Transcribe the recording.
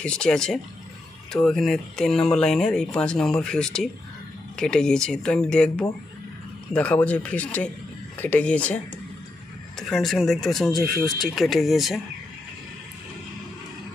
ফিউজটি আছে। তো এখানে 3 নম্বর লাইনের এই 5 নম্বর ফিউজটি কেটে গিয়েছে। তো আমি দেখাবো যে ফিউজটি কেটে গিয়েছে। তো ফ্রেন্ডস, এখানে দেখতে পাচ্ছেন যে ফিউজটি কেটে গিয়েছে।